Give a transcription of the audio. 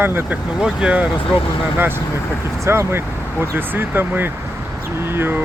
Технологія розроблена нашими фахівцями, одеситами і.